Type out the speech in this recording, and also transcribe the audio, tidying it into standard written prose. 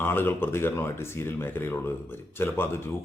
ആളുകൾ പ്രതികരണമായിട്ട് സീരിയൽ മേഖലയിലോട് വരും. ചിലപ്പോൾ അത്.